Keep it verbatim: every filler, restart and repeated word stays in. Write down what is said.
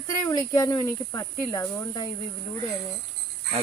ഇത്രയും വിളിക്കാനും എനിക്ക് പറ്റില്ല. അതുകൊണ്ടാണ് ഇത് ഇതിലൂടെ അങ്ങ്.